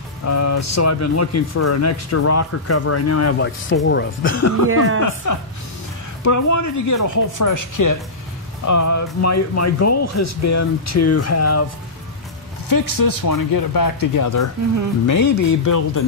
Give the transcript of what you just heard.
So I've been looking for an extra rocker cover. I now have like 4 of them. Yes. But I wanted to get a whole fresh kit. My goal has been to have fix this one and get it back together. Maybe build